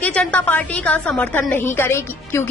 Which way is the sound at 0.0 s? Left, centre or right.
Centre.